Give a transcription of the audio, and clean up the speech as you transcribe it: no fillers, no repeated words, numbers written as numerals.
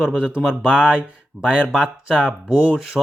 করবো যে তোমার ভাই, ভাইয়ের বাচ্চা, বউ সব।